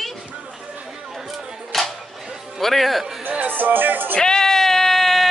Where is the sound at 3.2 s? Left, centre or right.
Right.